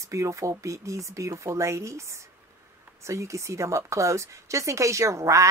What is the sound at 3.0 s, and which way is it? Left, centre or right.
A woman's voice, right.